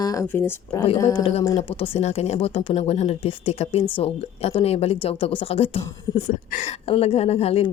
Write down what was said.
Ang finished product. Ubay-ubay pud among naputos sina kay niabot man pud nag 150 ka pinso ug ato na ibalik og tag usa ka gatos. Aron naghanang halin.